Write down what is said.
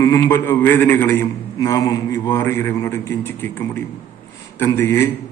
வேதனைகளையும் நாமும் இவ்வாறு இறைவனுடன் கெஞ்சி கேட்க முடியும். தந்தையே,